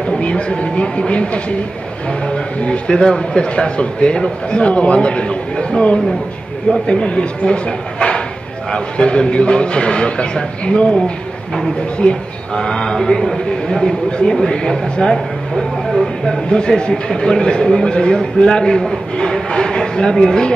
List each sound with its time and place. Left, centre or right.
0.2 s speech: left
12.0 s speech: left
12.6 s a man's voice: centre
16.3 s a man's voice: centre
19.1 s a sound: centre